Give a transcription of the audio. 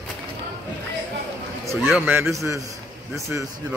So yeah, man, this is, you know,